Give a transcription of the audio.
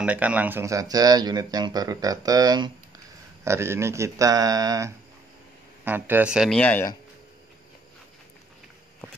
Rekan, langsung saja unit yang baru datang. Hari ini kita ada Xenia ya.